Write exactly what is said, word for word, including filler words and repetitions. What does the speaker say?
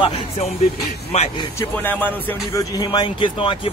Seu um bebê, mas tipo, né, mano, seu nível de rima em questão aqui.